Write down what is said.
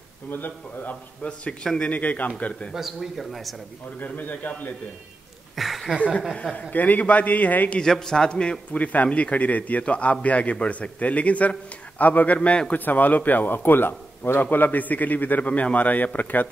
तो मतलब आप बस शिक्षण देने का ही काम करते हैं? बस वही करना है सर अभी। और घर में जाके आप लेते हैं। कहने की बात यही है कि जब साथ में पूरी फैमिली खड़ी रहती है तो आप भी आगे बढ़ सकते हैं। लेकिन सर अब अगर मैं कुछ सवालों पे आऊँ, अकोला, और अकोला बेसिकली विदर्भ में हमारा यह प्रख्यात।